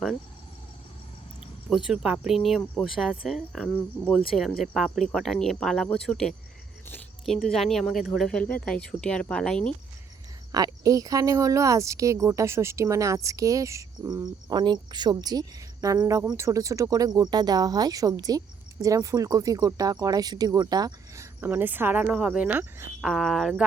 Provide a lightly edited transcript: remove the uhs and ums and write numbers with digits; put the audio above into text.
প্রচুর পাপড়ি নিয়ে বসে আছে। আমি বলছিলাম যে পাপড়ি কটা নিয়ে পালাবো ছুটে, কিন্তু জানি আমাকে ধরে ফেলবে, তাই ছুটে আর পালাইনি। আর এইখানে হলো আজকে গোটা ষষ্ঠী, মানে আজকে অনেক সবজি নানান রকম ছোট ছোট করে গোটা দেওয়া হয় সবজি, যেরকম ফুলকপি গোটা, কড়াইশুঁটি গোটা, মানে ছাড়ানো হবে না। আর।